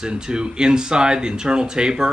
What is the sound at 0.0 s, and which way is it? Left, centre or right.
Speech, centre.